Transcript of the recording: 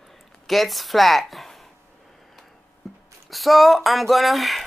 Gets flat. So I'm gonna